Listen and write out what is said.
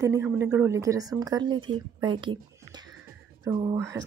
दिन ही हमने घड़ोली की रस्म कर ली थी भाई की। तो।